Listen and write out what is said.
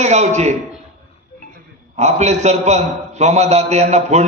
गावचे आपले सरपंच सोमा दाते यांना फोड.